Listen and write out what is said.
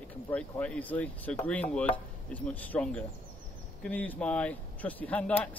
It can break quite easily, so green wood is much stronger. I'm going to use my trusty handaxe.